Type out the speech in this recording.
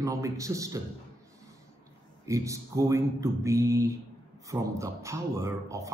Economic system. It's going to be from the power of